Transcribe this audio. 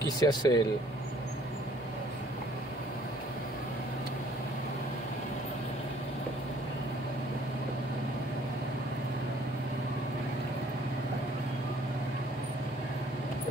Aquí se hace el.